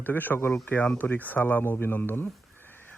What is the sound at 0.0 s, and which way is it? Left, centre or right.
Speech, left.